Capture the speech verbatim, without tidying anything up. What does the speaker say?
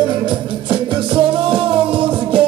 Çünkü sonumuz.